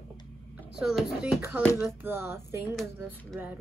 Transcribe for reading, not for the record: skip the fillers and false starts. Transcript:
So there's three colors with the thing. There's this red